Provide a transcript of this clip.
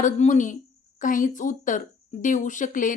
नारद मुनी काहीच उत्तर देऊ शकले.